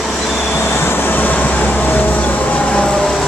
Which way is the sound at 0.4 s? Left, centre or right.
Left.